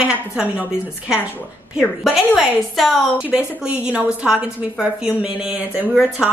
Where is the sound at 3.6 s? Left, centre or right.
Centre.